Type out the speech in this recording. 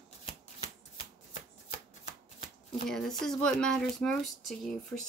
Yeah, this is what matters most to you for